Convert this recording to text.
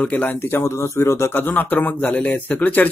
केला आणि तिच्यामधूनच विरोधक अजून आक्रमक झालेले आहेत. सगळे चर्चा.